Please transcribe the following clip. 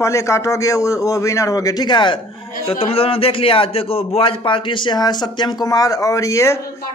पहले काटोगे वो विनर होगे, ठीक है। तो तुम दोनों देख लिया, देखो बॉयज पार्टी से है सत्यम कुमार और ये।